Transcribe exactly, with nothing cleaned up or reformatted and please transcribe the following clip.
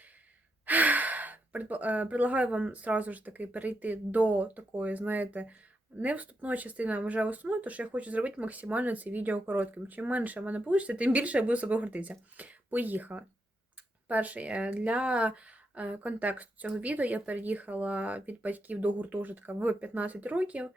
Предпо- е, Предлагаю вам сразу ж таки перейти до такої, знаєте, не вступної частини, а вже основної, тому що я хочу зробити максимально це відео коротким. Чим менше в мене вийде, тим більше я буду собою гордитися. Поїхали. Перше, е, для е, контексту цього відео: я переїхала від батьків до гуртожитка в п'ятнадцять років.